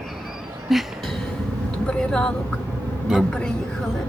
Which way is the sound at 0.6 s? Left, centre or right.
Centre.